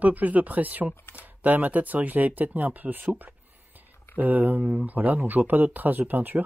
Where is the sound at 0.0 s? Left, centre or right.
Right.